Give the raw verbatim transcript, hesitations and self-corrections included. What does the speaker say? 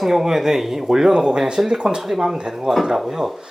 같은 경우에는 이 올려놓고 그냥 실리콘 처리만 하면 되는 것 같더라고요.